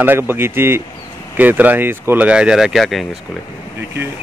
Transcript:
बगीची के तरह ही इसको लगाया जा रहा है, क्या कहेंगे इसको लेकर? देखिए,